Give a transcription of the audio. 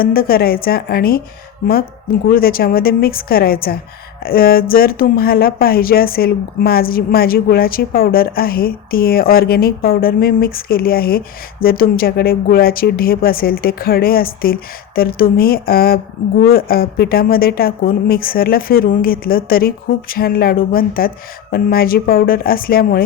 बंद करायचा आणि मग गूळ त्याच्यामध्ये मिक्स करायचा. जर तुम्हाला पाहिजे असेल, माझी गुळाची पावडर आहे, ती ऑर्गॅनिक पावडर मी मिक्स केली आहे. जर तुमच्याकडे गुळाची ढेप असेल, ते खडे असतील, तर तुम्ही गूळ पिठामध्ये टाकून मिक्सरला फिरवून घेतलं तरी खूप छान लाडू बनतात. पण माझी पावडर असल्यामुळे.